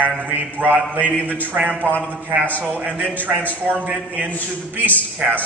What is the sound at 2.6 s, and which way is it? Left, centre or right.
A man's voice, right.